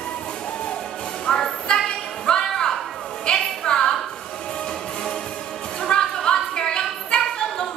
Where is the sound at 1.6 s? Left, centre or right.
Centre.